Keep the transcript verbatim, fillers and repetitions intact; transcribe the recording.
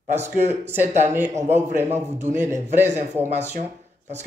Parce que cette année, on va vraiment vous donner les vraies informations. Parce que